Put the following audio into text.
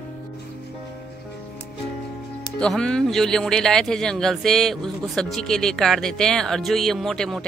तो हम जो लेंगुड़े लाए थे जंगल से उनको सब्जी के लिए काट देते हैं, और जो ये मोटे मोटे।